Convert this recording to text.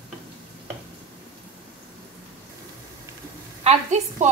At this point,